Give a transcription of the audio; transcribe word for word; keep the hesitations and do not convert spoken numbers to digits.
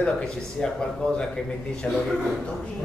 Credo che ci sia qualcosa che mi dice all'orecchio: Tonino.